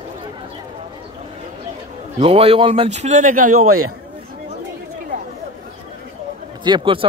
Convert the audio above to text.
Yovvoyi olma nechi puldan ekan yovvoyi? Yeb ko'rsa.